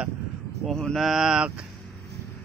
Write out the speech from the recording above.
وهناك.